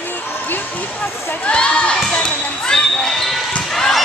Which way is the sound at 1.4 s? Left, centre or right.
Left.